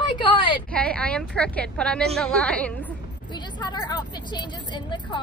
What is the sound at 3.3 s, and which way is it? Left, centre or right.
Speech, centre.